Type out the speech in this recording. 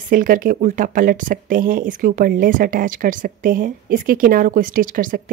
सिल करके उल्टा पलट सकते हैं, इसके ऊपर लेस अटैच कर सकते हैं, इसके किनारों को स्टिच कर सकते